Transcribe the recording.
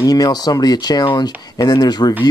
Email somebody a challenge, and then there's review.